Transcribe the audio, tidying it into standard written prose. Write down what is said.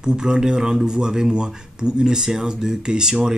Pour prendre un rendez-vous avec moi pour une séance de questions.